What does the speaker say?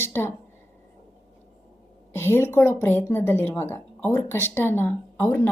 ಕಷ್ಟ ಹೇಳ್ಕೊಳ್ಳೋ ಪ್ರಯತ್ನದಲ್ಲಿರುವಾಗ ಅವ್ರ ಕಷ್ಟನ ಅವ್ರ.